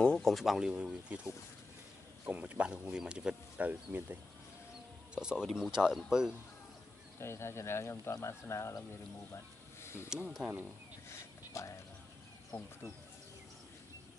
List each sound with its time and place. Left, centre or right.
0.0 s speech: centre; by 4.2 s right
5.1 s speech: centre
7.2 s speech: left
10.4 s speech: centre
11.1 s a sound: left
12.5 s speech: left